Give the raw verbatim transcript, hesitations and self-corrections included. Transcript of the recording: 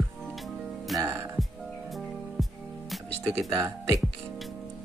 Nah, habis itu kita take.